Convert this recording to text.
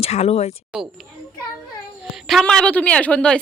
ঝালও হয়েছে। ঠাম্মা, এবার তুমি আর সন্ধ্যা।